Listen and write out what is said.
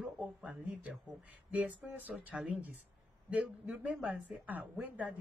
Grow up and leave their home, they experience such challenges. They remember and say, ah, when that